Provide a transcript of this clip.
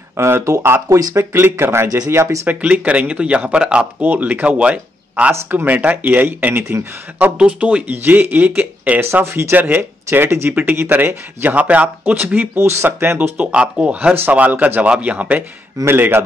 तो आपको इस पर क्लिक करना है। जैसे ही आप इस पर क्लिक करेंगे तो यहाँ पर आपको लिखा हुआ है ask Meta AI anything. अब दोस्तों ये एक ऐसा फीचर है चैट जीपीटी की तरह, यहाँ पे आप कुछ भी पूछ सकते हैं दोस्तों, आपको हर सवाल का जवाब यहाँ पे मिलेगा।